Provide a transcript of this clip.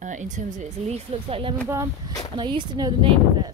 In terms of its leaf, looks like lemon balm, and I used to know the name of it.